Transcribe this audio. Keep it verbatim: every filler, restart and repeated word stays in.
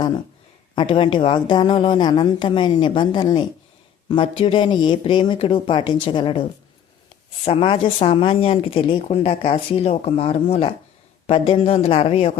అటువంటి వాగ్దానంలోని అనంతమైన నిబంధనల్ని మర్త్యుడైన ఏ ప్రేమికుడు పాటించగలడు? సమాజ సామాన్యానికి తెలియకుండా కాశీలో ఒక మారుమూల పద్దెనిమిది వందల అరవై ఒకటి.